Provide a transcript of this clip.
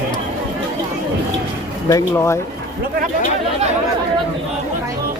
แบงค์ร้อย